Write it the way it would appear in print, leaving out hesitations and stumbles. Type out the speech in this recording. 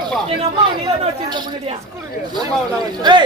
எங்க அம்மா நீ தானே வச்சிருக்க முன்னாடியா? ஏய்.